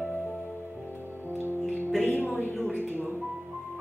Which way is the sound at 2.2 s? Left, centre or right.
Right.